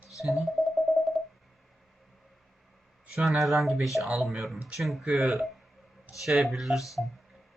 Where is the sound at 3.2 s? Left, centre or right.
Centre.